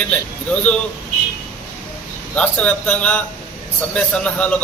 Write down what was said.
ఈరోజు రాష్ట్ర వ్యాప్తంగా సమ్మె సన్నాహాల.